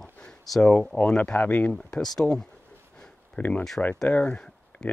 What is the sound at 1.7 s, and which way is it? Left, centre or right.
Speech, centre.